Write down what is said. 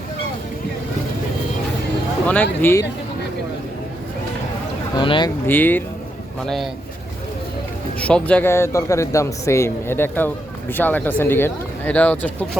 অনেক ভিড়, অনেক ভিড়, মানে সব জায়গায় তরকারির দাম সেম। এটা একটা বিশাল একটা সিন্ডিকেট। এটা হচ্ছে খুব।